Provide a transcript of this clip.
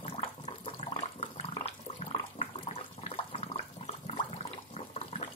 (no speech)